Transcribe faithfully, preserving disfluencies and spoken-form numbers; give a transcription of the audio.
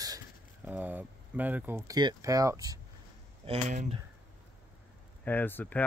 Uh, medical kit pouch, and has the pouch.